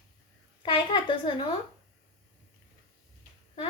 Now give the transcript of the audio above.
काय खातो सोनू?